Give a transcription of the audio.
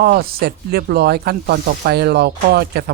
เสร็จเรียบร้อยขั้นตอนต่อไปเราก็จะทำ